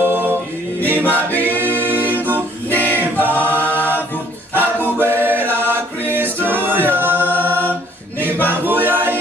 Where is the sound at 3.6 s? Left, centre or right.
Left.